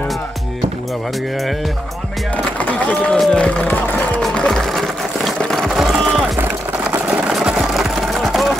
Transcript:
ये पूरा भर गया है, पीछे की तरफ जाएगा।